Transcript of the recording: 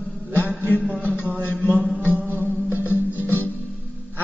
Lääkkeen parhaimman.